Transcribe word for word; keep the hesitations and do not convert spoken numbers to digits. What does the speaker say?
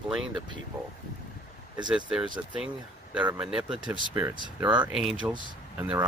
Explain to people is that there's a thing that are manipulative spirits. There are angels and there